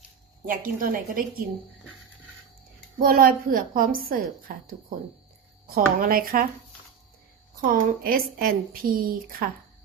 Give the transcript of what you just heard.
อยากกินตัวไหนก็ได้กิน บัวลอยเผือกพร้อมเสิร์ฟค่ะทุกคน ของอะไรคะ ของ S&P ค่ะ